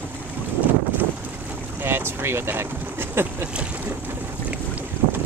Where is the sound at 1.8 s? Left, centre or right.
Right.